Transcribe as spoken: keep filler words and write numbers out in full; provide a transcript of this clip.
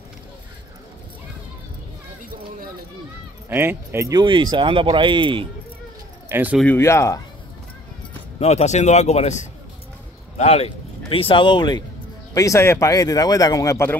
¿Eh? El Yuyi se anda por ahí en su yuyada. No, está haciendo algo parece. Dale, pizza doble. Pizza y espagueti, ¿te acuerdas? Como en el patrimonio.